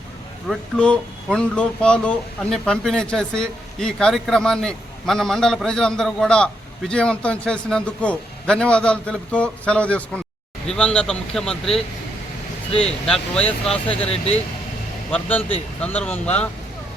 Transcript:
రొట్లు, పండ్లు, పాలు అన్ని పంపిణీ చేసి ఈ కార్యక్రమాన్ని మన మండల ప్రజలందరూ కూడా విజయవంతం చేసినందుకు ధన్యవాదాలు తెలుపుతూ సెలవు తీసుకుంటున్నాను. దివంగత ముఖ్యమంత్రి శ్రీ డాక్టర్ వైఎస్ రాజశేఖర రెడ్డి వర్ధంతి సందర్భంగా.